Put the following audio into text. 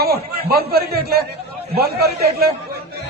બંધ કરી દે એટલે, બંધ કરી દે એટલે.